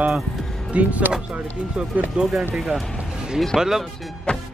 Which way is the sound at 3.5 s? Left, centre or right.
Centre.